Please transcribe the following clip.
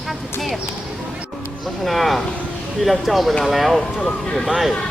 ท่านสุเทพ มัทนา พี่รักเจ้ามานานแล้ว เจ้ารักพี่หรือไม่